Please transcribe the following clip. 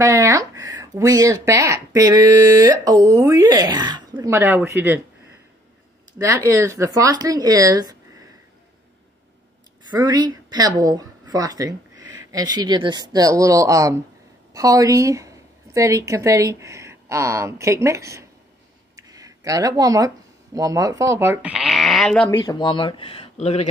Bam! We is back, baby. Oh, yeah. Look at my dad, what she did. That is, the frosting is Fruity Pebble frosting. And she did this, that little party confetti cake mix. Got it at Walmart. Walmart fall apart. I love me some Walmart. Look at the